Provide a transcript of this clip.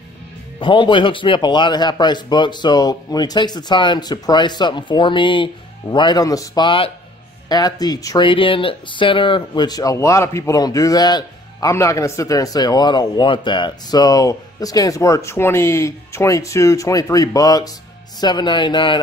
Homeboy hooks me up a lot of half-price books, so when he takes the time to price something for me right on the spot at the trade-in center, which a lot of people don't do that, I'm not going to sit there and say, oh, I don't want that. So this game's worth 20, 22, 23 bucks, $7.99.